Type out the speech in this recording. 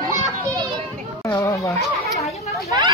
Nggak apa-apa.